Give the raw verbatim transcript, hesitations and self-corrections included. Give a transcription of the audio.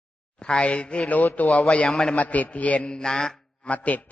ใครที่รู้ตัวว่ายังไม่ได้มาติดเทียนนะ มาติด